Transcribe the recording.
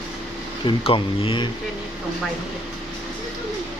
เป็นกล่องนี้ แค่นี้สองใบนี่แหละ